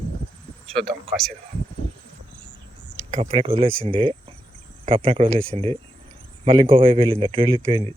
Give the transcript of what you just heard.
చూద్దాం కాసేపు. కప్పని ఇక్కడ వదిలేసింది, కప్పని ఇక్కడ వదిలేసింది. మళ్ళీ ఇంకొక వైపు వెళ్ళింది, అటు వెళ్ళిపోయింది.